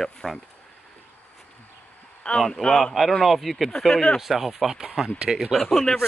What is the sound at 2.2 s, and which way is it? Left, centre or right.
Speech, centre.